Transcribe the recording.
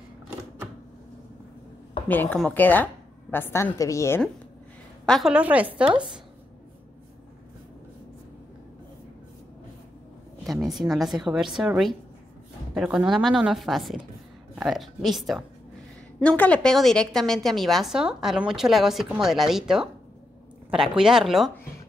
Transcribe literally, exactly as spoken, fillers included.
Miren cómo queda, bastante bien. Bajo los restos. También si no las dejo ver, sorry. Pero con una mano no es fácil. A ver, listo. Nunca le pego directamente a mi vaso, a lo mucho le hago así como de ladito para cuidarlo.